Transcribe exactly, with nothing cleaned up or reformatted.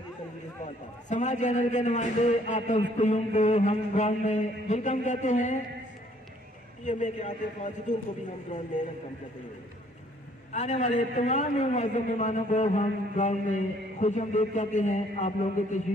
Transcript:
तनवीर इस बॉल पर। समा चैनल के नुमाइंदे आतिफ कयूम को हम ग्राउंड में welcome कहते हैं। T M A के आतिफ खान जदून को भी हम ग्राउंड में welcome कहते हैं। आने वाले तमाम मुअज़्ज़ज़ मेहमानों को हम ग्राउंड में खुश आमदीद कहते हैं। आप लोगों के तशरीफ।